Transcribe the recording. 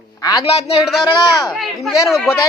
ಆಗ್ಲಾ ಅದನ್ನ ಹಿಡ್ದಾರಲ್ಲ, ನಿಮ್ಗೇನು ಗೊತ್ತಾಯ್ತು?